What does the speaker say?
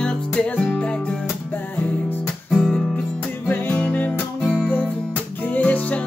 Upstairs and packed her bags. It could be raining on your perfect vacation.